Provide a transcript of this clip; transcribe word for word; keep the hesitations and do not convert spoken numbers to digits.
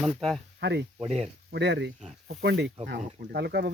ಅಂತ ಹಾಂ ರೀ. ಒಡೆಯರ್. ಒಡೆಯರ್ ರೀ, ಹೊಕ್ಕೊಂಡಿ, ತಾಲೂಕಾ.